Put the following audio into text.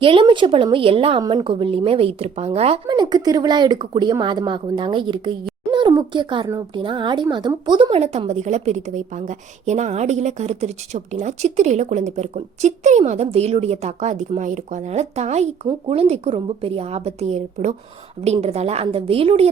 எலுமிச்சை பழமும் எல்லா அம்மன் கோவில்லையுமே வைத்திருப்பாங்க. அம்மனுக்கு திருவிழா எடுக்கக்கூடிய மாதமாகவும் தாங்க இருக்கு. இன்னொரு முக்கிய காரணம் அப்படின்னா ஆடி மாதம் புதுமண தம்பதிகளை பிரித்து வைப்பாங்க. ஏன்னா ஆடியில கருத்தரிச்சிச்சு அப்படின்னா சித்திரையில குழந்தை பிறக்கும். சித்திரை மாதம் வெயிலுடைய தாக்கம் அதிகமாக இருக்கும். அதனால தாய்க்கும் குழந்தைக்கும் ரொம்ப பெரிய ஆபத்து ஏற்படும். அப்படின்றதால அந்த வெயிலுடைய